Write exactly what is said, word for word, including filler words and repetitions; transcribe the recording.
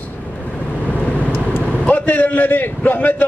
Katledenleri rahmetle.